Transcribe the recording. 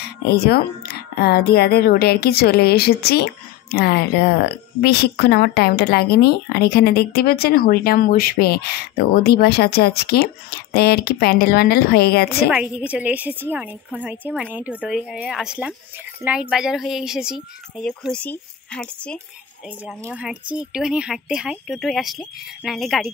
এই যে দিয়াদের রোডে আর কি চলে এসেছি। আর বেশিক্ষণ আমার টাইমটা লাগেনি। আর এখানে দেখতে পাচ্ছেন হরিনাম বসবে, তো অধিবাস আছে আজকে, তাই আর কি প্যান্ডেল ম্যান্ডেল হয়ে গেছে। বাড়ি থেকে চলে এসেছি, অনেকক্ষণ হয়েছে, মানে টোটোয় আসলাম, নাইট বাজার হয়ে এসেছি। এই যে খুশি হাঁটছে, এই যে আমিও হাঁটছি, একটুখানি হাঁটতে হয় টোটোয় আসলে, নাহলে গাড়ি।